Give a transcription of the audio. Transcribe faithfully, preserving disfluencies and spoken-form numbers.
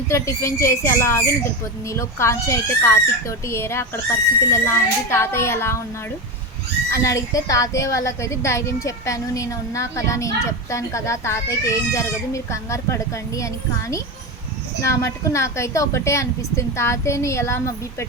Tiffin చేసి అలాగే నిద్రపోతుంది. ఈలోపు కాంచి అయితే కార్తీక్ తోటి ఏరా అక్కడ పరిస్థితులు ఎలా ఉంది, తాతయ్య ఎలా ఉన్నాడు అని అడిగితే తాతయ్య వాళ్ళకైతే ధైర్యం చెప్పాను, నేను ఉన్నా కదా, నేను చెప్తాను కదా, తాతయ్యకి ఏం జరగదు, మీరు కంగారు పడకండి అని. కానీ నా మటుకు నాకైతే ఒకటే అనిపిస్తుంది, తాతయ్యని ఎలా మభ్య.